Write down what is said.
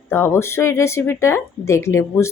তো অবশ্যই রেসিপিটা দেখলে বুঝতে।